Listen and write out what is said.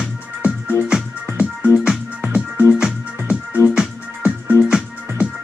(no speech)